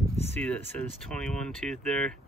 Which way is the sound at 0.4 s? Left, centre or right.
Centre.